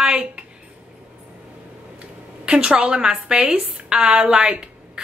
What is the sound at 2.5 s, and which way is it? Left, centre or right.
A woman's voice, centre.